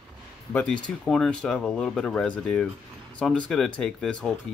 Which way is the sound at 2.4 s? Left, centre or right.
Centre.